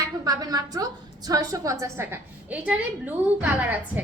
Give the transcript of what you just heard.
এখন পাবেন মাত্র 650 টাকা। এটারই ব্লু কালার আছে।